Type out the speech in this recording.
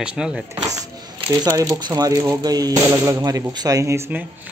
Ethics. तो ये सारी बुक्स हमारी हो गई, अलग अलग हमारी बुक्स आई हैं इसमें।